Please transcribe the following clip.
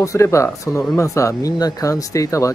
うすればそのうまさはみんな感じていたわ。